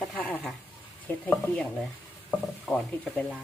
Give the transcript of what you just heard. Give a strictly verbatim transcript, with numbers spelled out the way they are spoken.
กระทะอะค่ะ เช็ดให้เกลี้ยงเลย ก่อนที่จะไปล้าง